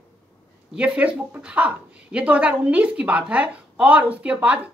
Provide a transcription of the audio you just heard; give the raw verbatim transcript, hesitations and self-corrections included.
ये फेसबुक पर था, ये दो हज़ार उन्नीस की बात है। और उसके बाद।